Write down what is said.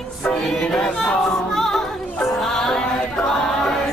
Singing a song side by